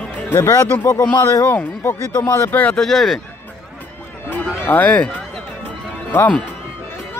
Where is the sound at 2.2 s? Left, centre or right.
Left.